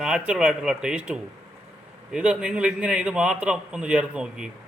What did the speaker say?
നാച്ചുറലായിട്ടുള്ള taste പോകും. ഇത് നിങ്ങളിങ്ങനെ ഇത് മാത്രം ഒന്ന് ചേർത്ത് നോക്കി.